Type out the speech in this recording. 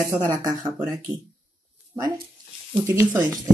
Toda la caja por aquí, ¿vale? Utilizo este.